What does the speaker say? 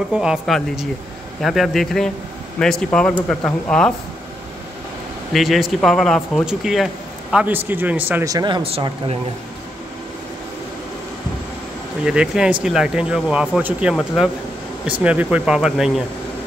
को ऑफ़ कर लीजिए। यहाँ पे आप देख रहे हैं मैं इसकी पावर को करता हूँ ऑफ़। लीजिए, इसकी पावर ऑफ हो चुकी है। अब इसकी जो इंस्टॉलेशन है हम स्टार्ट करेंगे। तो ये देख रहे हैं इसकी लाइटें जो है वो ऑफ़ हो चुकी है, मतलब इसमें अभी कोई पावर नहीं है।